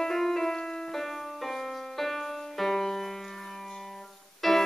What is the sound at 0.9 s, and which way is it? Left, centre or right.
Music, centre.